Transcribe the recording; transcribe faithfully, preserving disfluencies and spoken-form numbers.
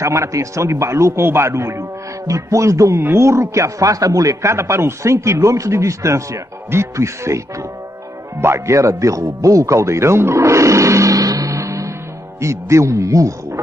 Chamar a atenção de Balu com o barulho. Depois dou um urro que afasta a molecada para uns cem quilômetros de distância. Dito e feito. Baguera derrubou o caldeirão e deu um urro.